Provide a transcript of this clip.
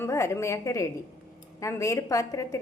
அருமையாக ரெடி. நாம் வேறு பாத்திரத்தில்.